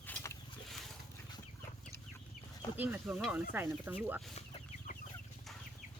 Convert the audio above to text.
ที่จริงนะถั่วงอกนะใส่นะบ่ต้องลวก